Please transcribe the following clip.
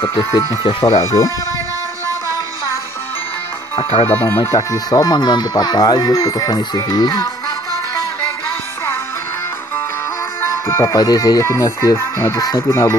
Pra ter feito minha filha chorar, viu? A cara da mamãe tá aqui só mandando do papai, viu? Porque eu tô fazendo esse vídeo. Que o papai deseja que minha filha ande sempre na luz.